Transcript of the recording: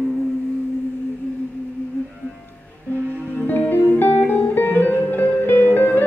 (no speech)